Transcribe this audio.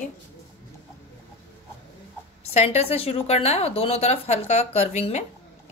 Centre से शुरू करना है और दोनों तरफ हल्का कर्विंग में।